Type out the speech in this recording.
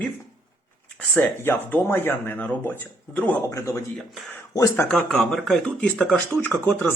Все, я вдома, я не на роботі. Друга обрядова дія. Ось така камерка, і тут є така штучка, котра